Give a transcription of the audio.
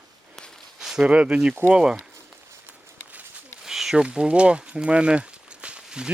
Всередині кола, щоб було у мене.